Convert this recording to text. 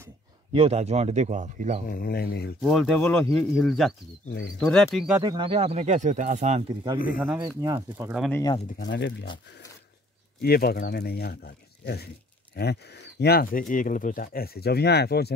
ये होता है जॉइंट, देखो आप हिलाओ, नहीं नहीं बोलते बोलो हिल जाती है। नहीं। तो रैपिंग का देखना भी आपने कैसे होता है, आसान तरीका भी दिखाना भी, यहाँ से पकड़ा मैंने, यहाँ से दिखाना भी, आप ये पकड़ा मैंने यहाँ का ऐसे है, यहाँ से एक लपेटा ऐसे, जब यहाँ पहुँचे।